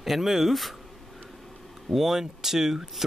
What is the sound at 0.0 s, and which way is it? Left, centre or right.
Speech, centre.